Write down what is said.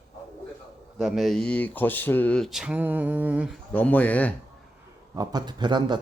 그 다음에 이 거실 창 너머에 아파트 베란다.